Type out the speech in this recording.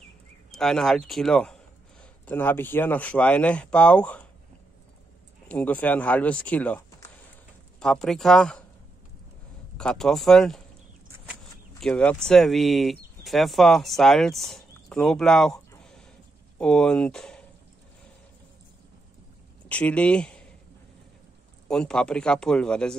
1,5 Kilo. Dann habe ich hier noch Schweinebauch, ungefähr ein halbes Kilo. Paprika, Kartoffeln, Gewürze wie Pfeffer, Salz, Knoblauch und Chili und Paprikapulver. Das